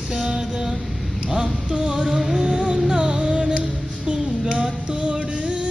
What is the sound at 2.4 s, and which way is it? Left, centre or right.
Music, right.